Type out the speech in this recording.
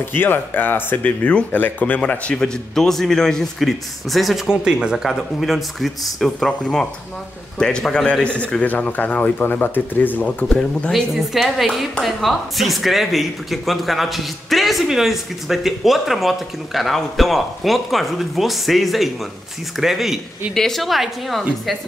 Aqui, ela, a CB1000, ela é comemorativa de 12 milhões de inscritos. Não sei se eu te contei, mas a cada 1 milhão de inscritos eu troco de moto. Pede pra galera aí se inscrever já no canal aí pra não bater 13 logo, que eu quero mudar isso. Se inscreve aí, ó. Se inscreve aí, porque quando o canal atingir 13 milhões de inscritos vai ter outra moto aqui no canal. Então, ó, conto com a ajuda de vocês aí, mano. Se inscreve aí. E deixa o like, hein, ó. Não esquece.